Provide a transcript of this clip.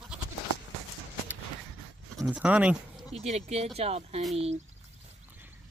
It's honey. You did a good job, honey.